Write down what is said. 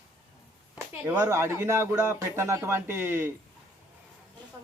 ఎవరు అడిగినా కూడా పెట్టనటువంటి.